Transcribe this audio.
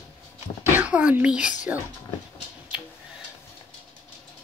On me, so.